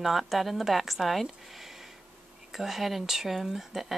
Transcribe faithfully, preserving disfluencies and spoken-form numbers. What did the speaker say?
Knot that in the back side. Go ahead and trim the